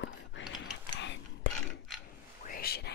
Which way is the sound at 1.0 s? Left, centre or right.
Left.